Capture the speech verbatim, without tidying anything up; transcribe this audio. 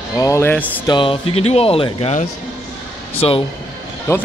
All that stuff. You can do all that, guys. So don't